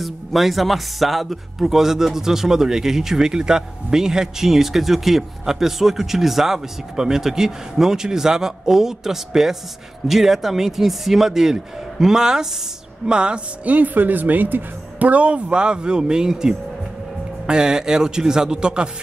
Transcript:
mais amassado por causa do transformador. E aí que a gente vê que ele tá bem retinho. Isso quer dizer o quê? A pessoa que utilizava esse equipamento aqui não utilizava outras peças diretamente em cima dele. Mas, infelizmente, provavelmente era utilizado o toca-fita.